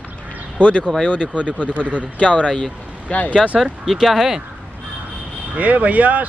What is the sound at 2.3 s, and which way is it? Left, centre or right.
Speech, left.